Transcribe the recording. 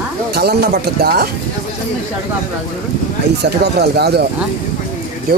తలన్న పట్టద్దా? అవి శటగోపురాలు కాదు.